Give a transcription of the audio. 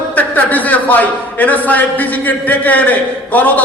প্রত্যেকটা DGFI, NSI ডিজিকে ডেকে এনে গণ।